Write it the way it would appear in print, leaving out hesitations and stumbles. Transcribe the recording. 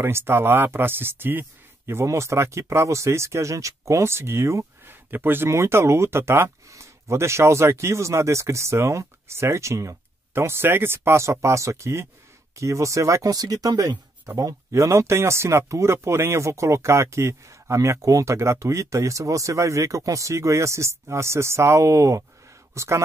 Instalar, para assistir. E eu vou mostrar aqui para vocês que a gente conseguiu, depois de muita luta, tá? Vou deixar os arquivos na descrição certinho. Então segue esse passo a passo aqui, que você vai conseguir também, tá bom? Eu não tenho assinatura, porém eu vou colocar aqui a minha conta gratuita e você vai ver que eu consigo aí acessar os canais.